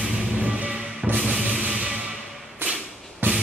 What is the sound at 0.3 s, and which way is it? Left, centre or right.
Music, right.